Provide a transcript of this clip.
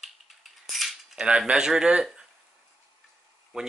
And I've measured it. When